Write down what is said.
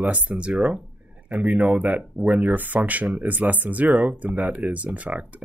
Less than 0. And we know that when your function is less than 0, then that is in fact